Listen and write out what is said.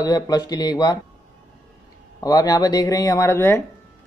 जो है प्लस के लिए एक बार। अब आप यहाँ पे देख रहे हैं हमारा जो है।